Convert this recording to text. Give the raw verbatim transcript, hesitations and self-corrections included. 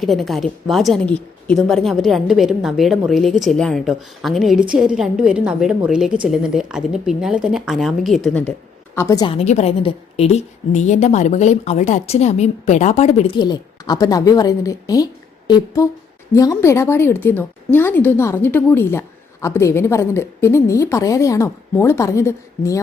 തന്നെ കാര്യം. വാ ജാനകി. ഇതും പറഞ്ഞ് അവർ രണ്ടുപേരും നവ്യയുടെ മുറിയിലേക്ക് ചെല്ലുകയാണ് കേട്ടോ. അങ്ങനെ ഇടിച്ചു കയറി രണ്ടുപേരും നവ്യയുടെ മുറിയിലേക്ക് ചെല്ലുന്നുണ്ട്. അതിന് പിന്നാലെ തന്നെ അനാമിക എത്തുന്നുണ്ട്. അപ്പൊ ജാനകി പറയുന്നുണ്ട്, എടി നീ എന്റെ മരുമകളെയും അവളുടെ അച്ഛനും അമ്മയും പെടാപ്പാട് പെടുത്തിയല്ലേ? അപ്പൊ നവ്യ പറയുന്നുണ്ട്, ഏ എപ്പോ ഞാൻ പെടാപ്പാട് എടുത്തിരുന്നോ? ഞാൻ ഇതൊന്നും അറിഞ്ഞിട്ടും കൂടിയില്ല. അപ്പൊ ദേവന് പറയുന്നുണ്ട്, പിന്നെ നീ പറയാതെയാണോ മോള് പറഞ്ഞത്? നീ?